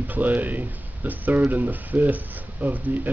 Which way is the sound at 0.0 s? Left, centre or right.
Right.